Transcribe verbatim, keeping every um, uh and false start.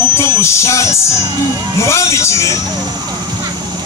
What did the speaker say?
Uko mushatse mubandikire.